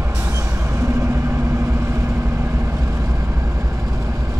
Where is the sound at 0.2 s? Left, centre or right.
Right.